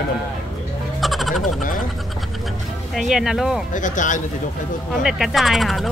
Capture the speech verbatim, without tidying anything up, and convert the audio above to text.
ให้หกนะ ใจเย็นนะลูก ให้กระจายเลยสิลูกให้ทั่ว ออมเล็ตกระจายค่ะลูก.